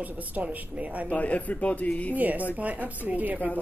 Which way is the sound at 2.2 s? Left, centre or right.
Right.